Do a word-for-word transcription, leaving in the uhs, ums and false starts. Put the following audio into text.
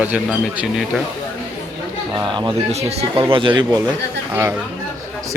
বাজার নামে চিনি এটা। আমাদের দেশে সুপার বাজারই বলে। আর।